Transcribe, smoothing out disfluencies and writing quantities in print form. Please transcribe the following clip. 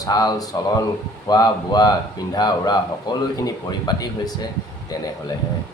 চাল চলন, খোৱা বোৱা, পিন্ধা উৰা সকলোখিনি পৰিপাটি হৈছে, তেনেহ'লেহে।